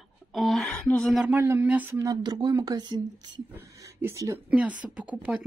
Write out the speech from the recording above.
Но за нормальным мясом надо в другой магазин идти, если мясо покупать.